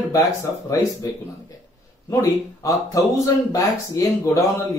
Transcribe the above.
Bags of rice ಬೇಕು ನನಗೆ. ನೋಡಿ, ಆ 1000 ಬ್ಯಾಗ್ಸ್ ಏನ್ ಗೊಡೌನ್ ಅಲ್ಲಿ.